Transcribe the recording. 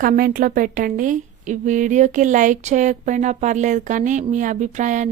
కమెంట్లో పెట్టండి. ఈ వీడియోకి లైక్ చేయకపోయినా పర్లేదు, కానీ మీ అభిప్రాయాన్ని.